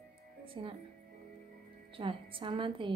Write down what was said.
Xin ạ. Rồi, xong thì.